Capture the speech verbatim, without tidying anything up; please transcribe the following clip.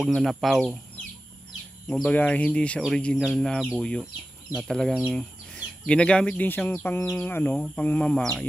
Na napaw. Kumbaga hindi siya original na buyo na talagang ginagamit din siyang pang ano, pang mama.